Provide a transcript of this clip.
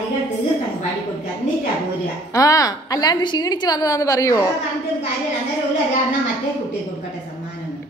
തീർത്തങ്ങ് പാടി കൊടുക്കുക, എന്നിട്ടാ പോരുക. ആ, അല്ലാണ്ട് ക്ഷീണിച്ച് വന്നതാന്ന് പറയുവോ? പറഞ്ഞിട്ടൊരു കാര്യം അന്നേരം ഓല് അറിയാം, മറ്റേ കുട്ടിയെ കൊടുക്കട്ടെ സമ്മാനം.